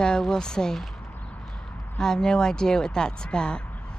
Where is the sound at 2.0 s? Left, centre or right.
Centre.